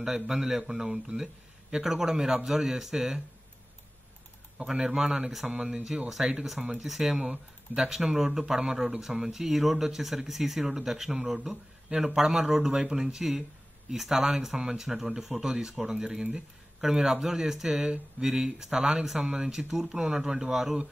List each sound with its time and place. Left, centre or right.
0.0 s speech: centre
4.6 s speech: centre
6.0 s speech: centre
6.6 s speech: centre
13.9 s speech: centre